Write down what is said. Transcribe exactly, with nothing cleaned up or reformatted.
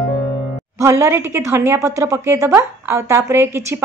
ଭଲରେ ଟିକେ ଧନିଆ ପତ୍ର ପକାଇଦେବା ଆଉ ତାପରେ କିଛି।